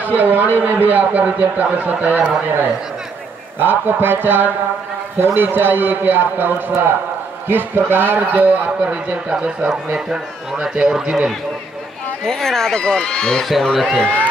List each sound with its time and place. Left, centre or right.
0.0 s speech: right
3.5 s a man's voice: right
8.2 s speech: right
10.0 s a man's voice: centre
12.3 s speech: centre
13.4 s a man's voice: centre
13.9 s speech: left